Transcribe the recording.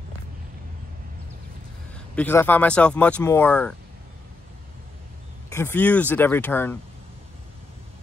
Because I find myself much more confused at every turn.